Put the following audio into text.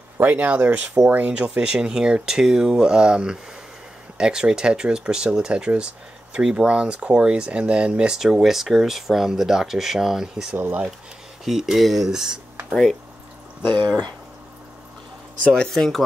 Right now there's 4 angelfish in here, 2 X-ray tetras, Pristella tetras, 3 bronze cories, and then Mr. Whiskers from the Dr. Sean. He's still alive. He is right there. So I think